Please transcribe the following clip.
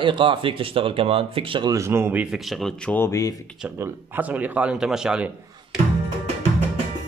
إيقاع فيك تشتغل كمان، فيك تشغل الجنوبي، فيك تشغل التشوبي، فيك تشغل حسب الايقاع اللي انت ماشي عليه.